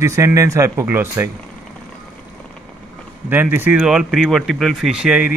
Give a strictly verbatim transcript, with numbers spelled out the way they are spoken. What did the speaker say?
Descendens hypoglossi. Then this is all prevertebral fascia area.